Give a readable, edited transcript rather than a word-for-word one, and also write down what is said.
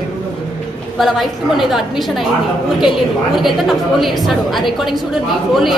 వాళ్ళ వైఫ్కి మొన్న ఏదో అడ్మిషన్ అయింది, ఊరికి వెళ్ళింది. ఊరికి వెళ్తే నాకు ఫోన్లు చేస్తాడు. ఆ రికార్డింగ్స్ కూడా ఉన్నాయి. ఫోన్లు.